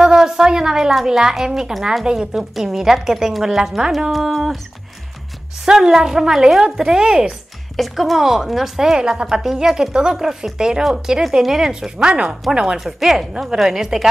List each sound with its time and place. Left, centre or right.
0.0 s a sound: centre
1.0 s a woman's voice: centre
5.7 s a woman's voice: centre
7.7 s a woman's voice: centre
8.9 s a woman's voice: right
12.8 s a woman's voice: centre